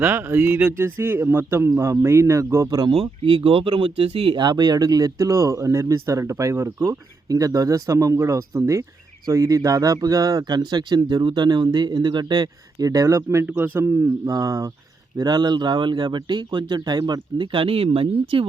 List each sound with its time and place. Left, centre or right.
0.3 s speech: right
2.6 s speech: right
3.5 s speech: right
7.3 s speech: right
13.4 s speech: right
14.3 s speech: right
15.2 s speech: right